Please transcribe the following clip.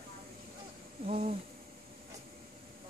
Oh.